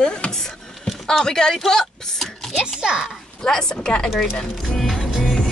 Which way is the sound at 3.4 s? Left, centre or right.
Centre.